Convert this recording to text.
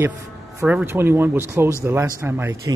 If Forever 21 was closed the last time I came.